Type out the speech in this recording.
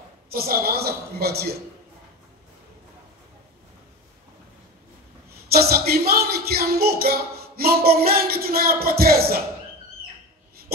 Sasa anaanza kukumbatia. Sasa imani ikianguka, mambo mengi tunayapoteza.